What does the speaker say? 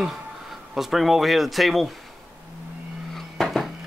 Let's bring him over here to the table.